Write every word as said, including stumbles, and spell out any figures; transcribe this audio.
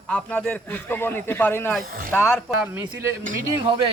আপনাদের খোঁজখবর নিতে পারি নাই। তারপর মিছিলে মিটিং হবে।